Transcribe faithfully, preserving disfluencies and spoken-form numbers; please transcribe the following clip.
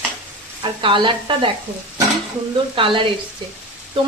আর কালারটা দেখো, কি সুন্দর কালার এসছে।